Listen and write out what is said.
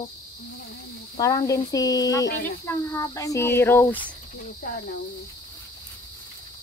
Parang din si Mabilis lang haba yung si Rose. Sana.